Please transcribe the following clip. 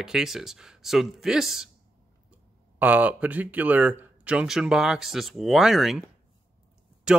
Cases. So this particular junction box, this wiring,